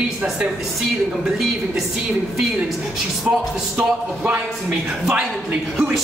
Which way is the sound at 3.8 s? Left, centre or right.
Centre.